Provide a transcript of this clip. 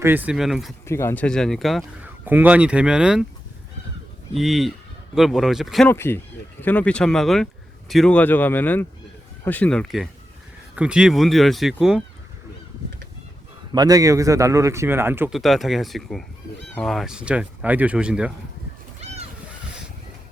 옆에 있으면은 부피가 안 차지하니까 공간이 되면은 이걸 뭐라 그러죠? 캐노피 천막을 뒤로 가져가면은 훨씬 넓게. 그럼 뒤에 문도 열 수 있고 만약에 여기서 난로를 키면 안쪽도 따뜻하게 할 수 있고. 와, 진짜 아이디어 좋으신데요?